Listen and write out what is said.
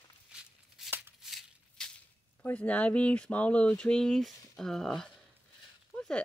Poison ivy, small little trees. What's that?